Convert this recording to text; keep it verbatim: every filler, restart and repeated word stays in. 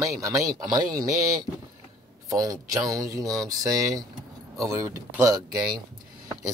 Main, my main, my main man, Funk Jones, you know what I'm saying? Over here with the plug game. And